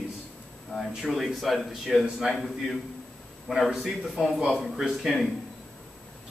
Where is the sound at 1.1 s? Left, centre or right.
Centre.